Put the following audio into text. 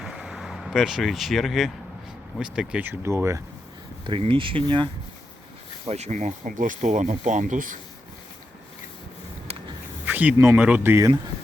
Першої черги ось таке чудове приміщення. Бачимо, облаштовано пандус. Вхід номер 1.